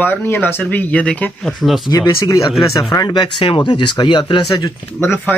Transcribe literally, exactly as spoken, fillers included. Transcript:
नहीं है नासिर भी, ये देखें, ये बेसिकली अतलस है, front back same होता है जिसका, ये अतलस है जो मतलब।